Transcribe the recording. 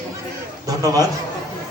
ধন্যবাদ।